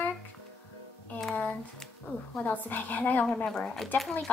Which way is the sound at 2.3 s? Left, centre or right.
Left.